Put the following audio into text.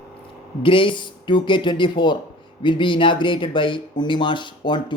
Grace 2K24 will be inaugurated by Unnimash on